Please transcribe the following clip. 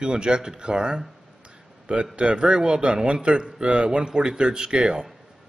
Fuel-injected car, but very well done, 1/43rd scale.